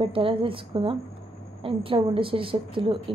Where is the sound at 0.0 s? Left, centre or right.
Centre.